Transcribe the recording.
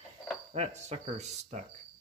That sucker's stuck.